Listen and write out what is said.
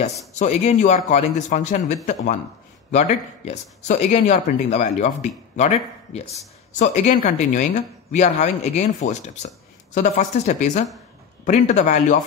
Yes. So again you are calling this function with 1. Got it? Yes. So again you are printing the value of d. Got it? Yes. So again continuing, we are having again 4 steps. So the first step is print the value of